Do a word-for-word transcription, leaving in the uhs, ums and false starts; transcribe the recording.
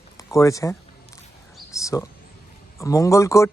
করেছে। সো মঙ্গলকোট।